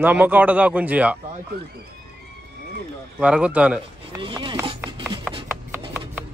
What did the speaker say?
നമുക്ക് അവിടെ ഇതാക്കും ചെയ്യാം വിറകുത്താന്.